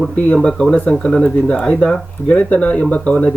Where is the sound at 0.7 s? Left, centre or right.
Centre.